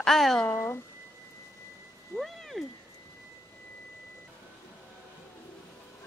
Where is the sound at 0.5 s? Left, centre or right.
Left.